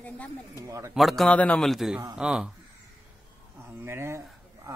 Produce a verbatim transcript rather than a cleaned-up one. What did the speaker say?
വടക്കുനാഥൻ അമ്പലത്തില്. ആ അങ്ങനെ.